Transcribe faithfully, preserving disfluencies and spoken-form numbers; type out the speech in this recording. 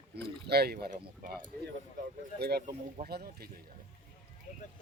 হুম, এইবারে মুখ ওই একটা মুখ বসা দেবো, ঠিক হয়ে যাবে।